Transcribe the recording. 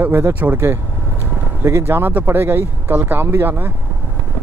Weather छोड़ के, लेकिन जाना तो पड़ेगा ही, कल काम भी जाना है।